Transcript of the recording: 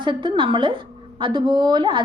വശത്ത് നമ്മൾ അതുപോലെ.